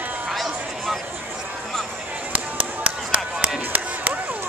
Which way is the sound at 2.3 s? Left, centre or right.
Right.